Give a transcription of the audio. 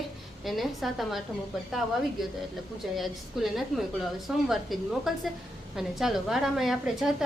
એને સાતમ આઠમ ઉપર તાવ આવી ગયો હતો, એટલે પૂજાએ આજ સ્કૂલે નથી મોકલ્યો. હવે સોમવારથી જ મોકલશે. અને ચાલો, વાડામાં આપણે જતા.